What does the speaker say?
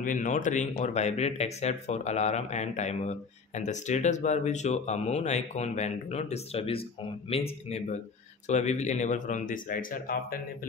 Will not ring or vibrate except for alarm and timer, and the status bar will show a moon icon when do not disturb is on, means enable. So we will enable from this right side. After enable,